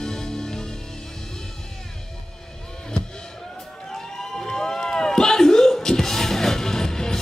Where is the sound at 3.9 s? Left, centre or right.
Centre.